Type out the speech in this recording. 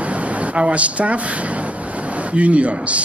Our staff unions.